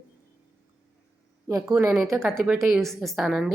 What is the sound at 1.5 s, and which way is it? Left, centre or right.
Speech, right.